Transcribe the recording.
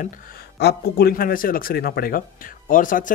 आपको cooling fan वैसे अलग से लेना पड़ेगा। और साथ साथ।